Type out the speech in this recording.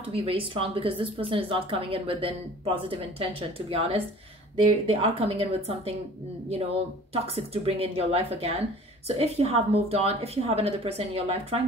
To be very strong, because this person is not coming in with a positive intention, to be honest. They are coming in with something, you know, toxic to bring in your life again. So if you have moved on, if you have another person in your life, try